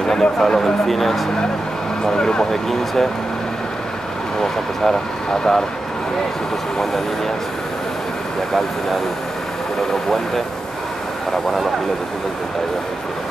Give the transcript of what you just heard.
Empezando a inflar los delfines, van en grupos de 15. Vamos a empezar a atar unas 150 líneas de acá al final del otro puente para poner los 1872 delfines.